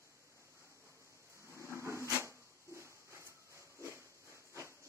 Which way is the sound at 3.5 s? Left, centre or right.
Left.